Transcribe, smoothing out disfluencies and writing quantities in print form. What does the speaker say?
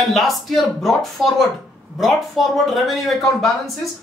And last year brought forward revenue account balance is